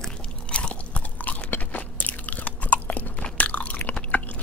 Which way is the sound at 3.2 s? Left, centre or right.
Left.